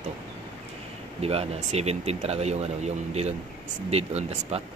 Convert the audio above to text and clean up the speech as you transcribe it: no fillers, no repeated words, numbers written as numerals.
Di ba na 17 talaga yung ano, yung dead on the spot.